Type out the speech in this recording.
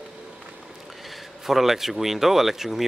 For electric window, electric mirror.